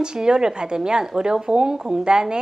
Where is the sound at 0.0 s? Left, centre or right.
Right.